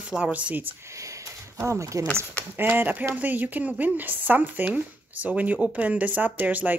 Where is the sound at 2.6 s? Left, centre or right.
Right.